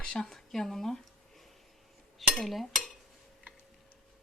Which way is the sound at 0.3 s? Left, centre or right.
Centre.